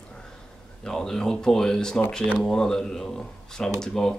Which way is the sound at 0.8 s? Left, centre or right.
Centre.